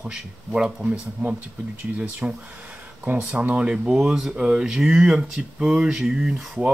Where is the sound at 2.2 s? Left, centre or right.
Right.